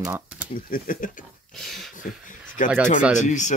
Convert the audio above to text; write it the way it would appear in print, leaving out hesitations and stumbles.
Not. I got excited.